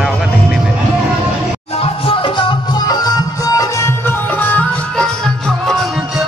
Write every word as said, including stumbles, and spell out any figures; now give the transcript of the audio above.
होगा देखने में।